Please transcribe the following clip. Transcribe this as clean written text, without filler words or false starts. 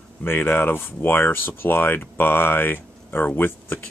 Made out of wire supplied by or with the